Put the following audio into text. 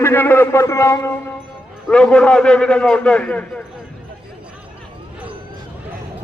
ఎమ్మిగనూరు పట్టణంలో కూడా అదే విధంగా ఉంటాయి.